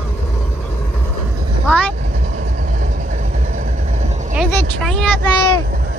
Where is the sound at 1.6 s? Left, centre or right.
Centre.